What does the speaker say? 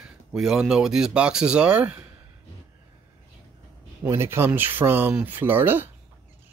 We all know what these boxes are when it comes from Florida.